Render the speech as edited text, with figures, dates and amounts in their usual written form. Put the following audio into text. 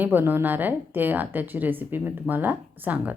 बनवणार आहे ते त्याची रेसिपी मी तुम्हाला सांगत.